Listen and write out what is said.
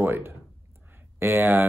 And